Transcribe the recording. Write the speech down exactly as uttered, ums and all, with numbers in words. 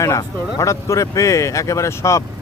না, হঠাৎ করে পেয়ে একেবারে সব।